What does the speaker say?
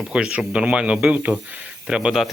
Хоч щоб нормально бив, то треба дати.